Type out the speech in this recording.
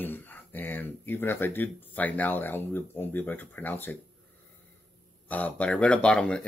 And even if I did find out, I won't be able to pronounce it. But I read about him.